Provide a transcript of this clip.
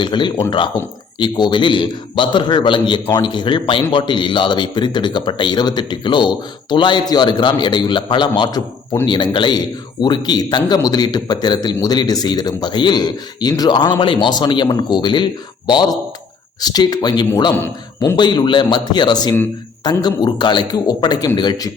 கோயில்களில் ஒன்றாகும். இக்கோவிலில் பக்தர்கள் வழங்கிய காணிக்கைகள் பயன்பாட்டில் இல்லாதவை பிரித்தெடுக்கப்பட்ட 28 கிலோ 906 கிராம் எடையுள்ள பல மாற்று பொன் இனங்களை உருக்கி தங்க முதலீட்டு பத்திரத்தில் முதலீடு செய்திடும் வகையில் இன்று ஆனைமலை மாசாணியம்மன் கோவிலில் பாரத் ஸ்டேட் வங்கி மூலம் மும்பையில் உள்ள மத்திய அரசின் தங்கம் உருக்காலைக்கு ஒப்படைக்கும் நிகழ்ச்சி.